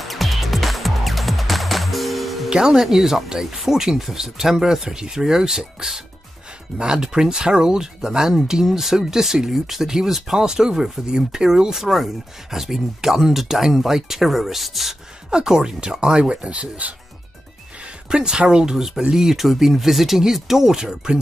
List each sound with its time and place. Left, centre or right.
0.0 s music: centre
2.5 s speech: centre
15.2 s speech: centre; by 16.9 s right
18.1 s speech: right
19.2 s speech: centre